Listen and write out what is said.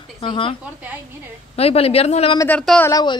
Se hizo el corte, ay, mire. No, y para el invierno se le va a meter todo el agua.